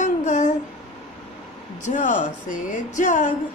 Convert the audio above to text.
जंगल, झ से जग।